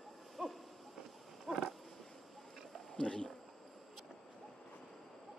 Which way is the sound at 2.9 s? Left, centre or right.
Left.